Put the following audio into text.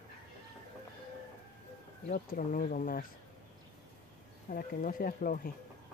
Y otro nudo más para que no se afloje.